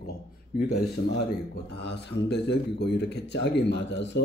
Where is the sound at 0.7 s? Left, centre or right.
Left.